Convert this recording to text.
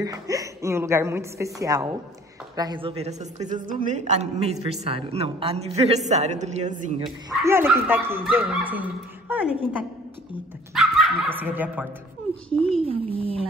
Em um lugar muito especial pra resolver essas coisas do mêsversário. Não, aniversário do Lianzinho. E olha quem tá aqui, gente. Olha quem tá aqui. Eita, aqui. Não consigo abrir a porta. Bom dia, Lila.